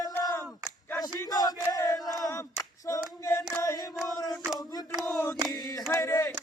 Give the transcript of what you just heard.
গেলাম, কাশি গো গেলাম, সঙ্গে নাই মোর ডুগডুগি। হায়রে।